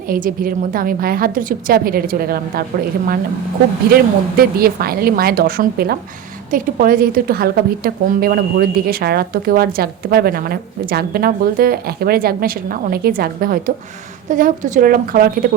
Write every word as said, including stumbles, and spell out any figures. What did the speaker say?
এই যে ভিড়ের মধ্যে আমি ভাইয়ের হাত ধরে চুপচাপ হেঁটে হেঁটে চলে গেলাম। তারপরে এখানে মানে খুব ভিড়ের মধ্যে দিয়ে ফাইনালি মায়ের দর্শন পেলাম। তো একটু পরে যেহেতু একটু হালকা ভিড়টা কমবে, মানে ভোরের দিকে সারা রাত তো কেউ আর জাগতে পারবে না, মানে জাগবে না বলতে একেবারে জাগবে না সেটা না, অনেকেই জাগবে হয়তো। তো যাই হোক, তো চলে এলাম খাবার খেতে।